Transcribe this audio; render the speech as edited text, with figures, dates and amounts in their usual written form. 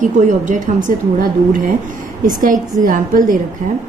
कि कोई ऑब्जेक्ट हमसे थोड़ा दूर है। इसका एग्जाम्पल दे रखा है।